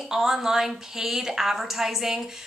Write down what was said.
Online paid advertising.